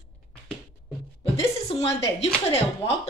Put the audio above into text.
But this is one that you could have walked